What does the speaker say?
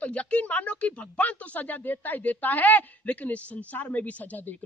तो यकीन मानो कि भगवान तो सजा देता ही देता है, लेकिन इस संसार में भी सजा देगा।